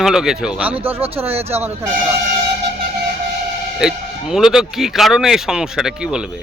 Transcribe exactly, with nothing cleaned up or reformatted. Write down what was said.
হলো গেছে ওখানে? আমি দশ বছর হয়ে গেছে আমার ওখানে করা। এই মূলত কি কারণে এই সমস্যাটা, কি বলবে?